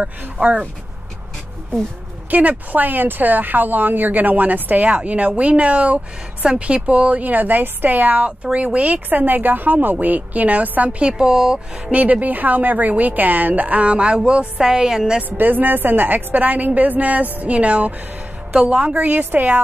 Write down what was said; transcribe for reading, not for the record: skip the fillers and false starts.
Are going to play into how long you're going to want to stay out. You know, we know some people, you know, they stay out 3 weeks and they go home a week. You know, some people need to be home every weekend. I will say in this business, in the expediting business, you know, the longer you stay out,